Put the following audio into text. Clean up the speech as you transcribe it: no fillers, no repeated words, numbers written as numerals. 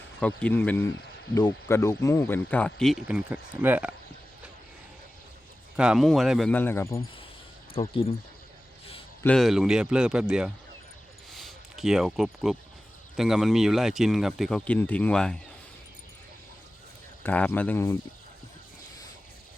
เขากินเป็นดูกกระดูกหมูเป็นกากิเป็นและ ขาหมูอะไรแบบนั้นแหละครับผม เขากิน เปลือลุงเดียเปลือแป๊บเดียว เคี่ยวกรุบกรุบแต่ก็มันมีอยู่หลายชิ้นครับที่เขากินทิ้งไว้ กาบมาตั้ง